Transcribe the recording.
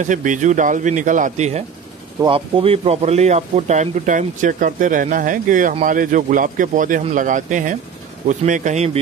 से बीजू डाल भी निकल आती है। तो आपको भी प्रॉपरली आपको time to time check करते रहना है कि हमारे जो गुलाब के पौधे हम लगाते हैं उसमें कहीं।